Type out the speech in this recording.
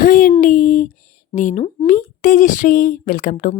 Hi అండి, నేను మీ Tejasri. Welcome to